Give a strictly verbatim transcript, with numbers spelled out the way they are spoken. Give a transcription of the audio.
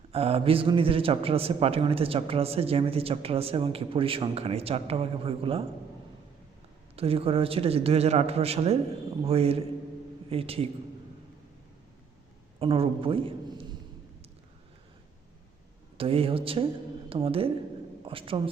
বীজগণিতের chapter আছে, পাটিগণিতের chapter আছে, জ্যামিতির chapter আছে এবং কি পরিসংখ্যান, এই চারটা ভাগে বইগুলা তৈরি করা হয়েছে। এটা যে দুই হাজার আঠারো সালের বইয়ের এই ঠিক অনুরূপ বই। তো এই হচ্ছে তোমাদের অষ্টম।